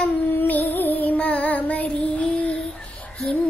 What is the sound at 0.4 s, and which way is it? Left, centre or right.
Music, left.